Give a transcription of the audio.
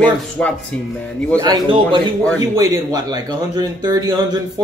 SWAT team, man. He was like I know, but he weighed what, like 130, 140.